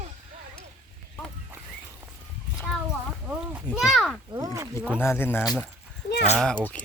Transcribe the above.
เจ้าเหรอเนี่ย อีกูน่าเล่นน้ำแล้ว โอเค